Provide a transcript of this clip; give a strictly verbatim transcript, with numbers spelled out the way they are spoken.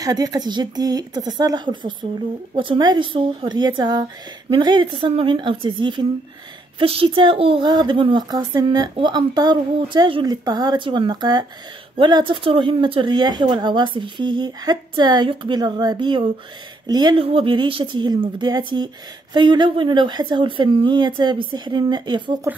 حديقة جدي تتصالح الفصول وتمارس حريتها من غير تصنع أو تزييف، فالشتاء غاضب وقاس وأمطاره تاج للطهارة والنقاء، ولا تفتر همة الرياح والعواصف فيه حتى يقبل الربيع ليلهو بريشته المبدعة فيلون لوحته الفنية بسحر يفوق.